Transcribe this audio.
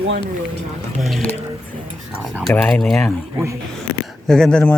One really Karahin na yan. Gaganda naman.